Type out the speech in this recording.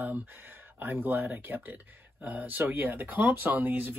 I'm glad I kept it. So yeah, the comps on these, if